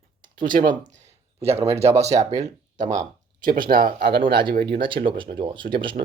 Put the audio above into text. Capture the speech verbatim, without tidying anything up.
તુલસીમાં પૂજા કરવામાં? એટલે જવાબ આવશે આપેલ તમામ. છે પ્રશ્ન આગળનો અને આજે વિડીયોના છેલ્લો પ્રશ્ન જુઓ, શું છે પ્રશ્ન?